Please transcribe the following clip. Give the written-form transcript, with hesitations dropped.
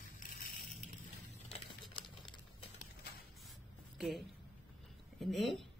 Okey. Ini.